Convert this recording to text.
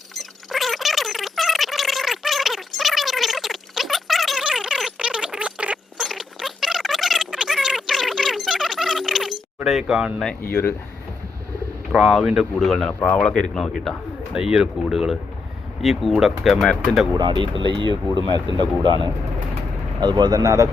ഇവിടെ കാണുന്ന ഈ ഒരു പ്രാവിന്റെ കൂടുകളാണ്. പ്രാവുകളൊക്കെ ഇരിക്കണ നോക്കിയിട്ടാ. ഈ ഒരു കൂടുകൾ, ഈ കൂടൊക്കെ മരത്തിന്റെ കൂടാണ്. അടിയിലുള്ള ഈ ഒരു കൂട് മരത്തിന്റെ കൂടാണ്. അതുപോലെ തന്നെ അതൊക്കെ.